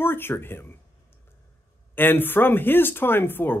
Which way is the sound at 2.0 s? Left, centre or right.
Left.